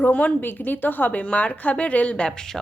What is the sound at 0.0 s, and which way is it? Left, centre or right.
A woman's voice, left.